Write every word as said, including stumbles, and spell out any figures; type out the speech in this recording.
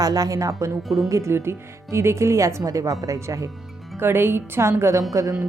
आहे ना आपण उकडून घेतली होती ती देखील याचमध्ये वापरायची आहे. कढई छान गरम करून.